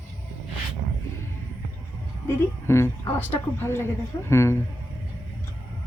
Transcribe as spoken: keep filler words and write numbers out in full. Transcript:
দিদি, হুম। আওয়াজটা খুব ভালো লাগে দেখো। হুম।